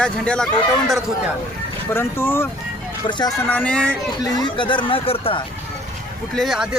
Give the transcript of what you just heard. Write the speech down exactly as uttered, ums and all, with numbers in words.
झेंड्याला कवटाळून धरत होत्या, परंतु प्रशासनाने कुठलीही कदर न करता, कुठलेही आदेश.